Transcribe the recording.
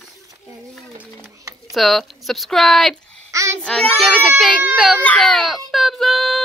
So subscribe and give us a big thumbs up. Thumbs up.